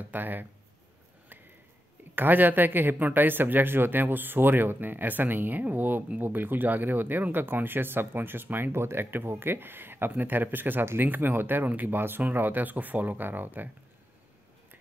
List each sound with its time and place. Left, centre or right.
0.1 s a man's voice: right
2.1 s a man's voice: right
8.7 s a man's voice: right